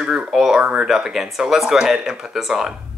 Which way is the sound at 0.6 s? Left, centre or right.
Right.